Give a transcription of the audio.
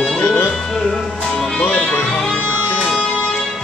Get up. My bud way home in the chair.